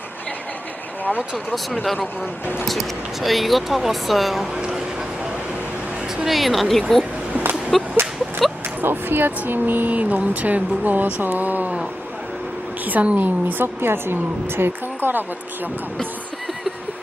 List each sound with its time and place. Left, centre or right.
1.7 s speech: centre
6.2 s speech: centre
8.8 s speech: right
12.8 s a sound: right
13.1 s a woman's voice: right